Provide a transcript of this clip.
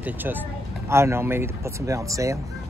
They just, I don't know, maybe they put something on sale.